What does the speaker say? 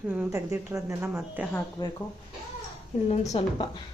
ತೆಗೆದಿಟ್ಟಿರೋದನ್ನೆಲ್ಲ ಮತ್ತೆ ಹಾಕಬೇಕು. ಇಲ್ಲೊಂದು ಸ್ವಲ್ಪ.